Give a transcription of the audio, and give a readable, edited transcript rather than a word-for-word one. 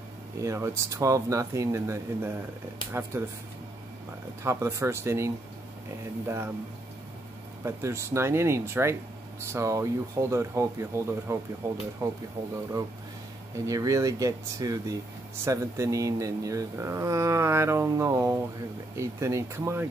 You know, it's 12-0 in the after the top of the first inning, and but there's 9 innings, right? So you hold out hope, you hold out hope, you hold out hope, you hold out hope, and you really get to the seventh inning, and you're, oh, I don't know, eighth inning, come on,